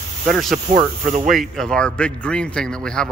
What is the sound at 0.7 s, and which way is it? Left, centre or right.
Speech, right.